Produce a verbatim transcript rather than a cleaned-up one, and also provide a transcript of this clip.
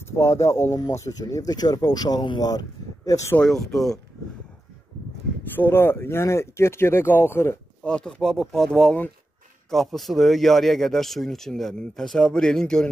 İstifadə olunması üçün. Evdə körpə uşağım var, ev soyuqdur. Sonra yəni get-gedə qalxır. Artıq bax bu podvalın qapısıdır, yarıya qədər suyun içindədir. Təsəvvür eləyin, görün.